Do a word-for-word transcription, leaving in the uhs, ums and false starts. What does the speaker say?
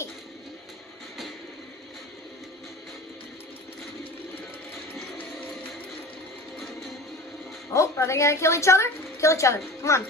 Oh, are they gonna kill each other? Kill each other. Come on.